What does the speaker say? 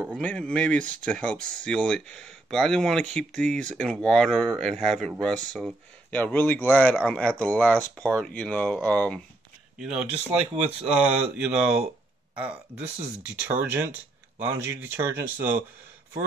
Or maybe it's to help seal it. But I didn't want to keep these in water and have it rust. So yeah, really glad I'm at the last part. You know, just like with this is detergent, laundry detergent. So